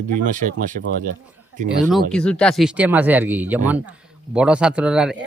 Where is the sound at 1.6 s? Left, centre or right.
Centre.